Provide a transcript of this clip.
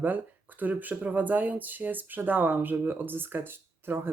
Który przeprowadzając się sprzedałam, żeby odzyskać trochę.